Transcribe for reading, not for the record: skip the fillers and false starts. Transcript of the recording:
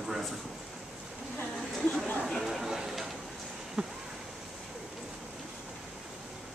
Biographical.